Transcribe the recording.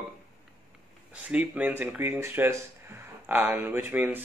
Sleep means increasing stress, and which means